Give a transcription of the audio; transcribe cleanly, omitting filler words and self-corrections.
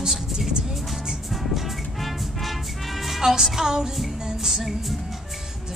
Getikt heeft. Als oude mensen.